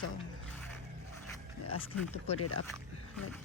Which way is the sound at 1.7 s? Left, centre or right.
Left.